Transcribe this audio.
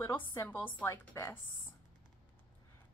Little symbols like this.